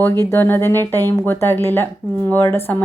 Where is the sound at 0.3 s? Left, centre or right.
Left.